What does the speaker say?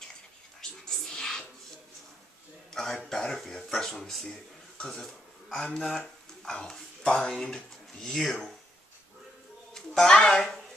You're gonna be the first one to see it. I better be the first one to see it, because if I'm not, I'll find you. Bye.